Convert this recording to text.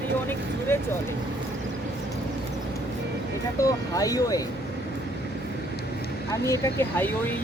অনেক জোরে চলে। এটা তো হাইওয়ে, আমি এটাকে হাইওয়ে।